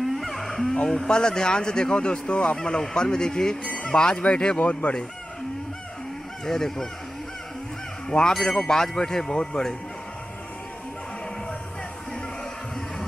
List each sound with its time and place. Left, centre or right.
0.0 s a sound: centre
1.0 s speech: centre
2.5 s speech: centre
6.4 s speech: centre
8.1 s speech: left